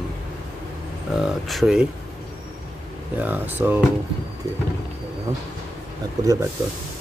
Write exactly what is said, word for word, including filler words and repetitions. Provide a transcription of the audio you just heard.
Uh, tray. Yeah, so okay, yeah, I put here better.